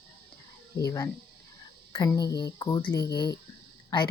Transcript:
Even ಕಣ್ಣಿಗೆ, ಕೂದಲಿಗೆ.